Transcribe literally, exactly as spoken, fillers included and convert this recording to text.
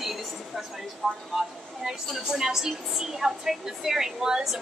This is the Press Riders parking lot. And I just want to point out so you can see how tight the fairing was.